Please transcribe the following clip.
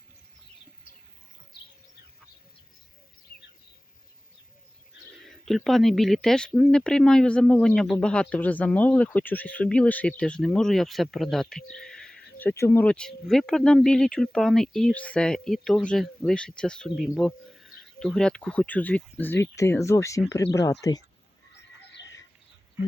Тюльпани білі теж не приймаю замовлення, бо багато вже замовили, хочу ж і собі лишити, ж не можу я все продати. Що в цьому році випродам білі тюльпани і все, і то вже лишиться собі, бо ту грядку хочу звідти зовсім прибрати.